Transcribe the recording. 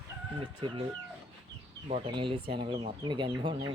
మిక్చర్లు, బొటనీలు, శనగలు మొత్తం మీకు అన్నీ ఉన్నాయి.